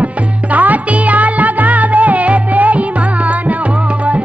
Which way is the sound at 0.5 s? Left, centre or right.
Right.